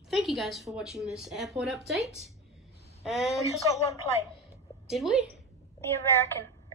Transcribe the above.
Thank you guys for watching this airport update. And we forgot one plane. Did we? The American.